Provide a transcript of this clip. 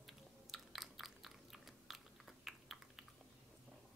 (no speech)